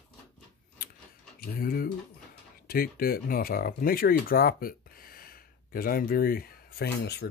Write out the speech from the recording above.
Take that nut off. Make sure you drop it, because I'm very famous for